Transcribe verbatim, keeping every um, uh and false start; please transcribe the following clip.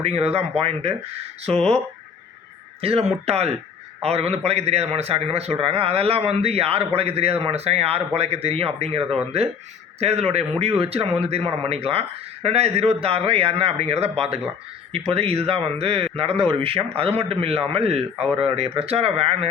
அப்படிங்கிறது தான் point. So இதில் முட்டாள், அவருக்கு வந்து பொழைக்க தெரியாத மனுஷன் அப்படின்ற மாதிரி சொல்கிறாங்க. அதெல்லாம் வந்து யார் பொழைக்க தெரியாத மனுஷன், யார் பொழைக்க தெரியும் அப்படிங்கிறத வந்து தேர்தலுடைய முடிவு வச்சு நம்ம வந்து தீர்மானம் பண்ணிக்கலாம். ரெண்டாயிரத்தி இருபத்தாறில் என்ன அப்படிங்கிறத பார்த்துக்கலாம். இப்போதைக்கு இதுதான் வந்து நடந்த ஒரு விஷயம். அது மட்டும் இல்லாமல் அவருடைய பிரச்சார வேனு.